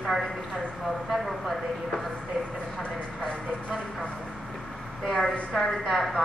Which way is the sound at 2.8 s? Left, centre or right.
Left.